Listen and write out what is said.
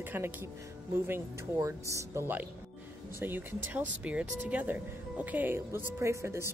Kind of keep moving towards the light. So you can tell spirits together, okay, let's pray for this.